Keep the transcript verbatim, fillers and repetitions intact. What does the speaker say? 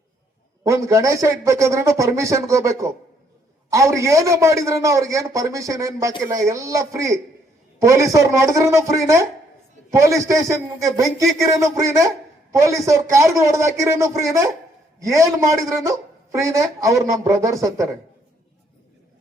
ಒಂದ್ ಗಣೇಶ ಇಡ್ಬೇಕಾದ್ರೂ ಪರ್ಮಿಷನ್ ಹೋಗ್ಬೇಕು. ಅವ್ರಿಗೆ ಏನೇ ಮಾಡಿದ್ರು ಅವ್ರಿಗೇನು ಪರ್ಮಿಷನ್ ಏನ್ ಬಾಕಿಲ್ಲ, ಎಲ್ಲ ಫ್ರೀ. ಪೊಲೀಸವ್ರು ನೋಡಿದ್ರು ಫ್ರೀನೇ, ಪೊಲೀಸ್ ಸ್ಟೇಷನ್ ಬೆಂಕಿ ಇಕ್ಕಿರೇನು ಫ್ರೀನೇ, ಪೊಲೀಸ್ ಅವ್ರ ಕಾರ್ಗಳು ಹೊಡೆದಾಕಿರೇನು ಫ್ರೀನೇ, ಏನ್ ಮಾಡಿದ್ರೇನು ಫ್ರೀನೇ. ಅವ್ರು ನಮ್ ಬ್ರದರ್ಸ್ ಅಂತಾರೆ.